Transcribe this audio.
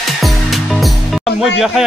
মই বিয়া খাই।